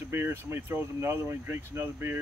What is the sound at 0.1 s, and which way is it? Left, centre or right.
Speech, right.